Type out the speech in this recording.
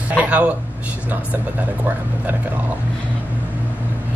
Hey, how she's not sympathetic or empathetic at all.